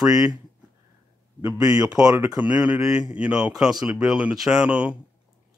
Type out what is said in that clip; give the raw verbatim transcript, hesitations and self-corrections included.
Free to be a part of the community. You know, I'm constantly building the channel.